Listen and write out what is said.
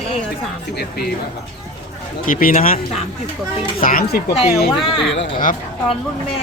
เอง 31 ปีแล้วครับ กี่ปีนะฮะ 30 กว่าปี 30 กว่าปี แต่ว่า ครับ ตอนรุ่นแม่